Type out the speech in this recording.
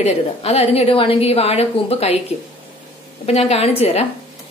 ഇടരുത്. അത് അരിഞ്ഞിടുവാണെങ്കിൽ ഈ വാഴക്കൂമ്പ് കഴിക്കും. അപ്പൊ ഞാൻ കാണിച്ചു തരാം.